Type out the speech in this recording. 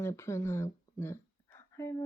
표현하는.